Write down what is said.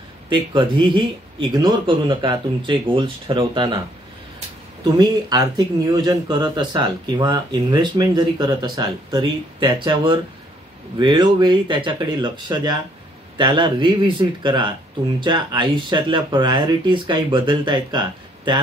ते कधीही इग्नोर करू नका. तुमचे गोल्स ठरवताना तुम्ही आर्थिक नियोजन करत असाल किंवा इन्व्हेस्टमेंट जरी करत असाल तरी त्याच्यावर वेळोवेळी त्याच्याकडे लक्ष द्या, त्याला रिव्हिजिट करा. तुमच्या आयुष्यातल्या प्रायोरिटीज काही बदलत आहेत का, त्या.